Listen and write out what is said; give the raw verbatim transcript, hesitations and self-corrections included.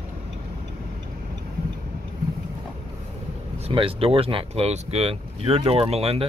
Somebody's door's not closed good. Your door, Melinda.